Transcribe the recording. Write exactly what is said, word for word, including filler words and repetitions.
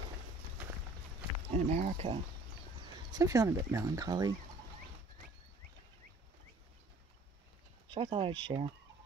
In America. So I'm feeling a bit melancholy. So I thought I'd share.